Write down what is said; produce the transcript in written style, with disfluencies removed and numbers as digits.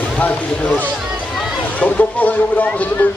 Inmiddels. Dan komt nog een jonge dame zit.